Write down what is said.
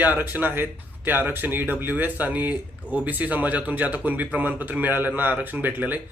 आरक्षण आहेत ते आरक्षण EWS आणि OBC समाजातून जे आता कुणबी प्रमाणपत्र मिळाल्यांना आरक्षण भेटलेलं आहे.